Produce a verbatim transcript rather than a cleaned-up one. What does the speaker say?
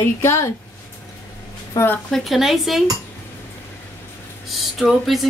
There you go. For our quick and easy strawberries.